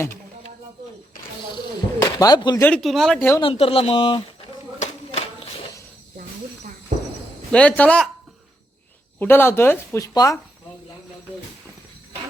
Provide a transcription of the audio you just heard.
Bye, फुलझडी तुम्हाला ठेव नंतरला मग. ए चला, कुठं लावतोय पुष्पा?